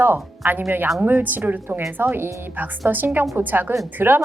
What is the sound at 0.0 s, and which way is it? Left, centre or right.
A woman's voice, right.